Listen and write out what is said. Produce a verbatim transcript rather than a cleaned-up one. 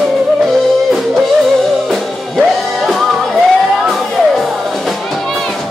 Yeah, yeah, yeah.